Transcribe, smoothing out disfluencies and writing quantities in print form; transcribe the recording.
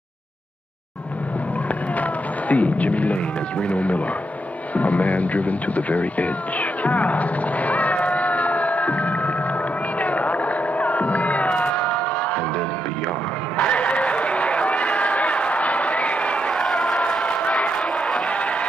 See Jimmy Lane as Reno Miller, a man driven to the very edge. And then beyond.